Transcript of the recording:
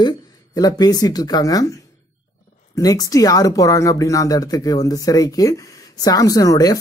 எல்லாம் பேசிட்டு இருக்காங்க. நெக்ஸ்ட் யாரு போறாங்க அப்படின்னா அந்த இடத்துக்கு வந்து சிறைக்கு சாம்சனுடைய.